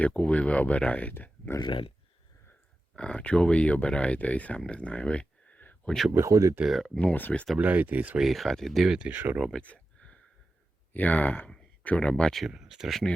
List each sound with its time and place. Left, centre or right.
0.0 s speech: centre
2.9 s speech: centre
5.9 s speech: centre
6.1 s speech: right
6.6 s speech: centre
7.0 s speech: left
7.6 s speech: right
8.2 s speech: centre
9.0 s speech: right
9.5 s a sound: centre
10.9 s speech: left
12.5 s speech: centre